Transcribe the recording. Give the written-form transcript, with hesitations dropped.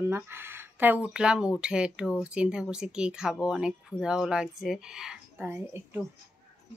না, তাই উঠলাম, উঠে একটু চিন্তা করছি কী খাবো, অনেক ক্ষুধাও লাগছে, তাই একটু।